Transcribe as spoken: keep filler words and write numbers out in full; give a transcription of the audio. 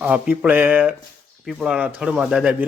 આ પીપળે પીપળાના થડમાં દાદા.